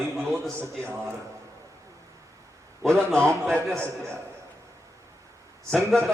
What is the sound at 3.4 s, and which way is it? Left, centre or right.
Speech, centre.